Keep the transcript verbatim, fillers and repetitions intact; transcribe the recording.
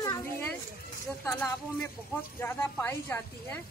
है जो तालाबों में बहुत ज़्यादा पाई जाती है।